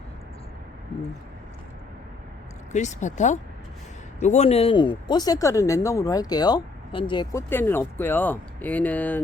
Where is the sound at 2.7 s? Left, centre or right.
Left; by 9.2 s centre.